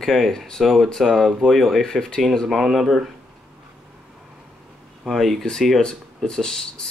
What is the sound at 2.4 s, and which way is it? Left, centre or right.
Speech, centre.